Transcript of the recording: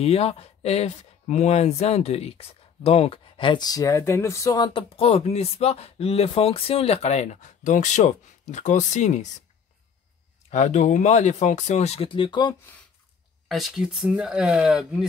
هي f moins 1 de x. Donc هادشي هذا نفسه غنطبقوه بالنسبة les fonctions اللي قرينا. Donc شوف ال cosinus، هادو هما les fonctions اش قلت لكم اش كيتسنى. بالنسبة.